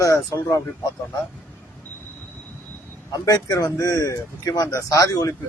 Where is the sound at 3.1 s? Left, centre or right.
Left.